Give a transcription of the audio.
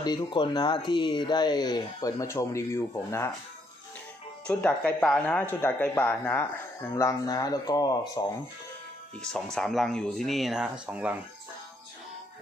ดีทุกคนนะฮะที่ได้เปิดมาชมรีวิวผมนะฮะ ชุดดักไก่ป่านะฮะชุดดักไก่ป่านะฮะหนึ่งลังนะฮะแล้วก็ อีก2-3ลังอยู่ที่นี่นะฮะ2ลัง